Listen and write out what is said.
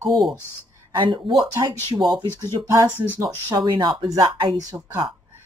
course. And what takes you off is because your person's not showing up as that Ace of Cups.